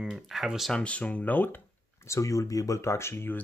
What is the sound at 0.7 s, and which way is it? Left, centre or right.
Speech, centre.